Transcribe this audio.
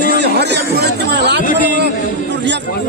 हरिया।